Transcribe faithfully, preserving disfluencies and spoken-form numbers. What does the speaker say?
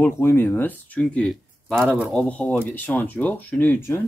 Yo'l qo'ymaymiz, chunki baribir ob-havoga ishonch yo'q. Shuning uchun.